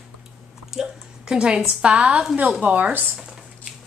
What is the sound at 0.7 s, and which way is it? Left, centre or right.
A woman's voice, centre.